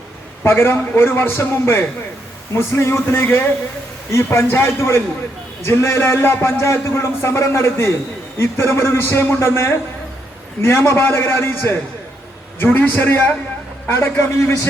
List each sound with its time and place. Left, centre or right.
0.4 s a man's voice: left